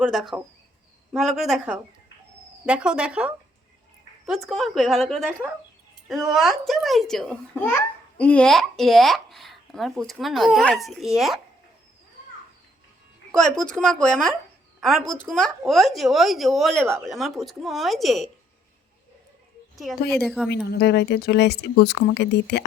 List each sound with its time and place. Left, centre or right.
0.0 s speech: centre
13.4 s speech: centre
19.7 s speech: centre
20.7 s speech: left